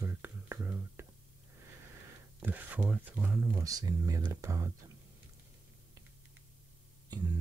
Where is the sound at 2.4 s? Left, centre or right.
Centre.